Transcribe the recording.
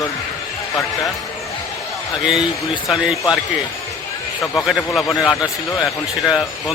পার্কটা। আগে এই গুলিস্তানে এই পার্কে সব বকেটে পোলাপানের আড্ডা ছিল, এখন সেটা বন্ধ।